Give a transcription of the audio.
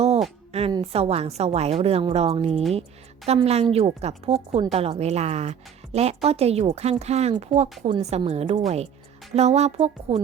กอันสว่างไสวเรืองรองนี้กำลังอยู่กับพวกคุณตลอดเวลา และก็จะอยู่ข้างๆพวกคุณเสมอด้วย เพราะว่าพวกคุณ